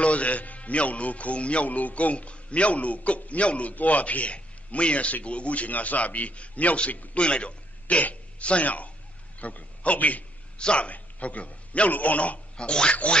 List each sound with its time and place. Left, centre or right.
0.0 s a man's voice: left